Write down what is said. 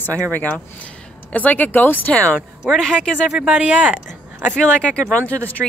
So here we go. It's like a ghost town. Where the heck is everybody at? I feel like I could run through the street.